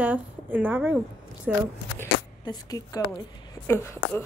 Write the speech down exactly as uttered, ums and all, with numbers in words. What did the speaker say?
Stuff in that room. So let's get going. Ugh, ugh.